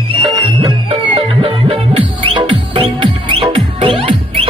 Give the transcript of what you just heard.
(no speech)